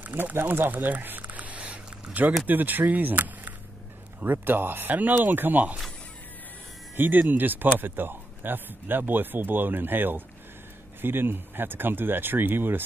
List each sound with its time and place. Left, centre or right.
0.0 s a sound: right
2.4 s speech: right
7.0 s speech: right